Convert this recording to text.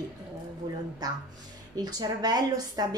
volontà. Il cervello sta